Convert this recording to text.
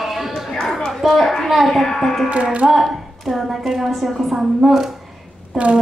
今歌った曲は中川翔子さんの。